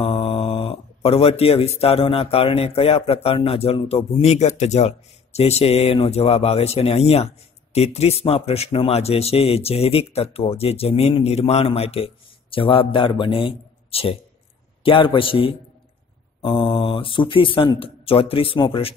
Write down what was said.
પર્વતીય વિસ્તારોના કારણે કયા પ્રકારના જળનું? તો ભૂમિગત જળ જે છે એનો જવાબ આવે છે. અને અહીંયા 33મા પ્રશ્નમાં જે છે એ જૈવિક તત્વો જે જમીન નિર્માણ માટે જવાબદાર બને છે. ત્યાર પછી સૂફી સંત 34મો પ્રશ્ન.